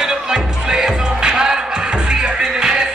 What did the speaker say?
Up like the flares on the bottom. See, I've been in.